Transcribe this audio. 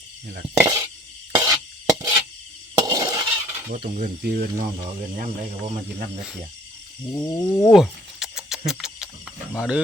นี่แหละ บ่ต้องเอิ้นพี่เอิ้นน้องดอกเอิ้นยามใดก็บ่มากินนำจักเที่ย โอ้ มาเด้